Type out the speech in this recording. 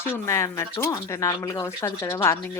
ఉన్నాయన్నట్టు. అంటే నార్మల్గా వస్తది కదా వార్నింగ్.